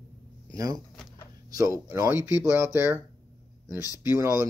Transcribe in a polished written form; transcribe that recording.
No. So, and all you people out there, and they're spewing all them